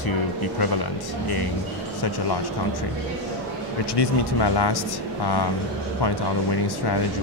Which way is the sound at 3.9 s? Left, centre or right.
Left.